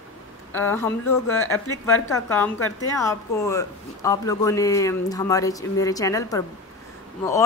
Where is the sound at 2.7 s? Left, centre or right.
Centre.